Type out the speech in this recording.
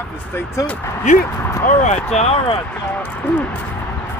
Stay tuned. Yeah. All right, y'all. All right, y'all.